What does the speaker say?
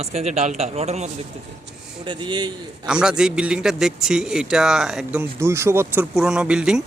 মাঝখানে যে ডালটা রডের মতো দেখতেছে, ওটা দিয়েই। আমরা যেই বিল্ডিংটা দেখছি এটা একদম 200 বছর পুরনো বিল্ডিং।